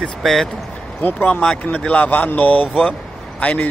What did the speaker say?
Esperto, compra uma máquina de lavar nova, a energia.